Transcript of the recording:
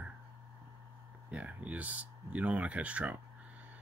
Yeah, you don't want to catch trout.